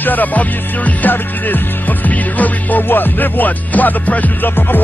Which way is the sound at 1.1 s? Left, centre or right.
Left.